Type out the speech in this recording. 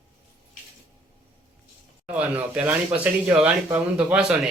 પેલા આની પર ચડી ગયો, હવે આની પર ઊંધો પાછો ને.